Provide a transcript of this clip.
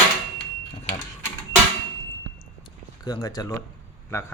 นะครับ เครื่องก็จะลดราคา